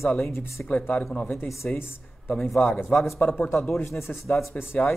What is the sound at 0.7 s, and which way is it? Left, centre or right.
Speech, left.